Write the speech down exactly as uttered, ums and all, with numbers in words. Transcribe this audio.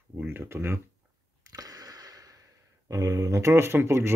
Ogólnie to nie. Natomiast ten podgrzewacz.